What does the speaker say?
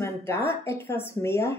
Man da etwas mehr.